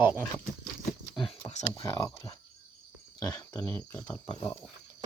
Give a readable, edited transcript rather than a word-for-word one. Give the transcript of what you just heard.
ออกนะครับ ปลั๊กสามขาออกนะ อ่ะตอนนี้ก็ถอดปลั๊กออก